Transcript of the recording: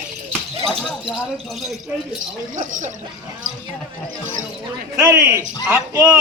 யாரும் சொன்ன கேள்வி. சரி, அப்போ.